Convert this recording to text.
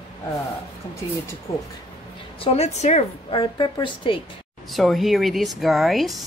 Continue to cook. So let's serve our pepper steak. So here it is, guys.